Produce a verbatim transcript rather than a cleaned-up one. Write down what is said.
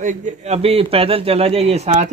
अभी पैदल चला जाइए साथ।